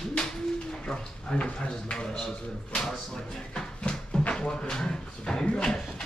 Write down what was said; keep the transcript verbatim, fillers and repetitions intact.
Draw. I just, I just know that shit's gonna fucking suck. What the heck?